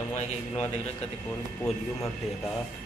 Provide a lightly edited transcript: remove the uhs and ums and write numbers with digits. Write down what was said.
एक दिनवा देख रहे कते कौन पोलियो मर देगा।